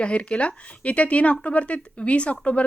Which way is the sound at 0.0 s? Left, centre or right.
Left.